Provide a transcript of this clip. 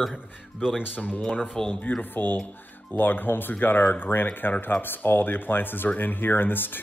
Building some wonderful, beautiful log homes. We've got our granite countertops. All the appliances are in here, and this